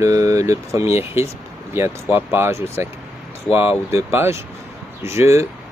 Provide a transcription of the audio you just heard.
Le premier hizb, bien 3 pages ou 5, 3 ou 2 pages, je